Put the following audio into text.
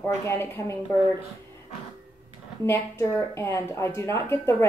Organic Hummingbird nectar, and I do not get the